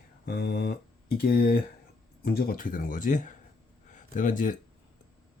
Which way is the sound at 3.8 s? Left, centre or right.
Left.